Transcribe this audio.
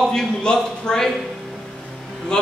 Of you who love to pray, who love